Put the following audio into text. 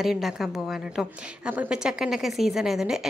ഉണ്ടാക്കാൻ പോവാണ് കേട്ടോ. അപ്പോൾ ഇപ്പോൾ ചക്കന്റെ ഒക്കെ സീസൺ ആയതുകൊണ്ട്.